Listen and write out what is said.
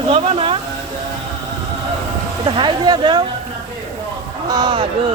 যাবা না, এটা হাই দিয়া দাও। গো।